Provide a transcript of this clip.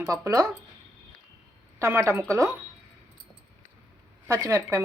పప్పులో టమాటా ముక్కలు, పచ్చిమిరపకాయ.